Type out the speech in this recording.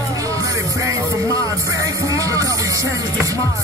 Let it bang for mine. Look how we changed his mind.